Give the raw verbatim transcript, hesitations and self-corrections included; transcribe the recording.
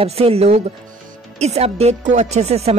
से लोग इस अपडेट को अच्छे से समझ।